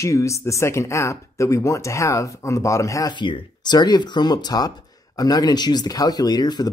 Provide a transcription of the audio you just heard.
Choose the second app that we want to have on the bottom half here. So I already have Chrome up top. I'm now going to choose the calculator for the